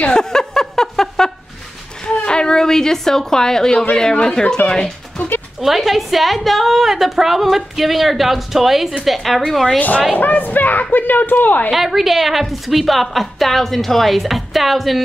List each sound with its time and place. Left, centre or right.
0.0 s a sound: centre
2.0 s a sound: left
3.9 s speech: centre
5.6 s a woman's voice: centre
9.8 s speech: left
11.7 s a woman's voice: centre